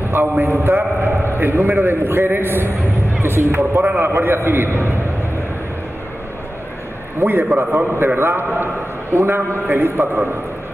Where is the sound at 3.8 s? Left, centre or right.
Right.